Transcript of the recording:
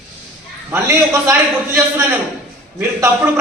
మళ్ళీ ఒకసారి గుర్తు చేస్తున్నా నేను, మీరు తప్పుడు.